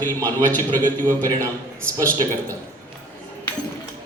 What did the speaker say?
मानवाची प्रगती व परिणाम स्पष्ट करतात.